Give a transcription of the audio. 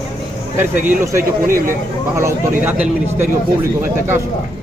Perseguir los hechos punibles bajo la autoridad del Ministerio Público en este caso.